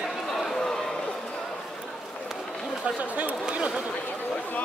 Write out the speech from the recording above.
무릎 살짝 세우고 일어서도 괜찮아요.